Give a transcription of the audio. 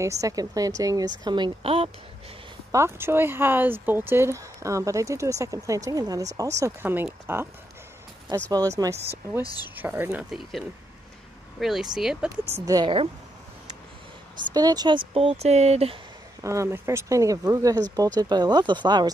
My second planting is coming up. Bok choy has bolted, but I did do a second planting and that is also coming up, as well as my Swiss chard. Not that you can really see it, but it's there. Spinach has bolted. My first planting of arugula has bolted, but I love the flowers.